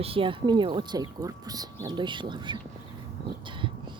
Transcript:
Ось мені оцей корпус, я дійшла вже. От.